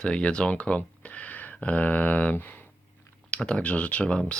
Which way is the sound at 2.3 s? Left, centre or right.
Left.